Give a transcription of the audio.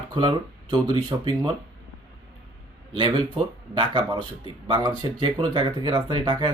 Khola road, Chowdhury shopping mall, level 4, Dhaka 1203। বাংলাদেশের যে কোনো জায়গা থেকে রাজধানী ঢাকায়।